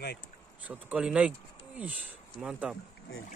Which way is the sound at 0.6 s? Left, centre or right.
Centre.